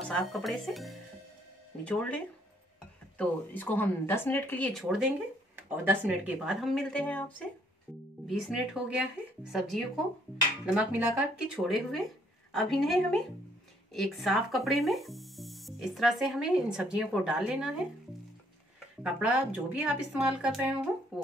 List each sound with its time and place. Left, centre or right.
0.1 s speech: centre
19.0 s speech: centre